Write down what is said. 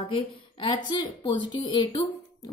के H positive A2।